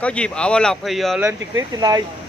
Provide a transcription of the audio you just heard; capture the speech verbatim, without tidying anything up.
Có dịp ở Bảo Lộc thì lên trực tiếp trên đây.